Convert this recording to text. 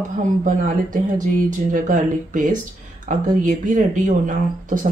अब हम बना लेते हैं जी ginger garlic paste. अगर ये भी रेडी होना तो।